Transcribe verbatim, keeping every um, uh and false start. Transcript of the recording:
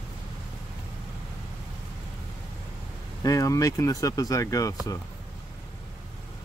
Hey, I'm making this up as I go, so.